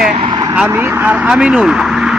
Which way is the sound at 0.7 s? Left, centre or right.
Right.